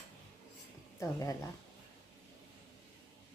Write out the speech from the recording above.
तव्याला.